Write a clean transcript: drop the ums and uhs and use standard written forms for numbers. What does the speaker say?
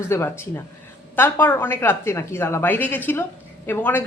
বুঝতে পারছি না। তারপর অনেক রাত্রে নাকি তারা বাইরে গেছিলো এবং অনেক।